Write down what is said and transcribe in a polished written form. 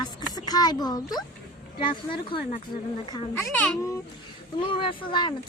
Askısı kayboldu. Rafları koymak zorunda kalmıştım. Anne. Bunun rafı var mı?